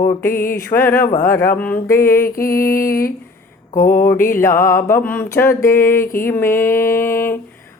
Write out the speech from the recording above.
கோட்டீஸ்வர வரம் தேகி கோடி லாபம் ச தேகி மே.